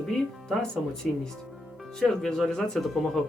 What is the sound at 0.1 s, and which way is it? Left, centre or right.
Speech, centre.